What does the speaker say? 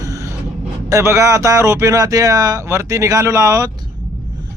हे बघा, आता रोपवेनं ते वरती निघालेलो आहोत.